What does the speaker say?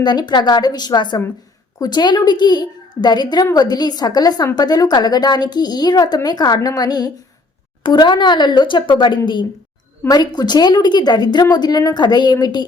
ప్రగాఢ విశ్వాసం. కుచేలుడికి దరిద్రం వదిలి సకల సంపదలు కలగడానికి ఈ వ్రతమే కారణమని పురాణాలలో చెప్పబడింది. మరి కుచేలుడికి దరిద్రం వదిలిన కథ ఏమిటి?